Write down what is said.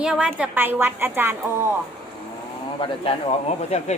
เนี่ยว่าจะไปวัดอาจารย์อ อ๋อวัดอาจารย์อ๋อโอ้พระเจ้าเคย